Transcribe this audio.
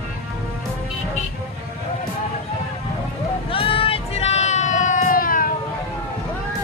Jai Shriram.